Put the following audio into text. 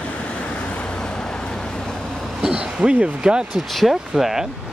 We have got to check that.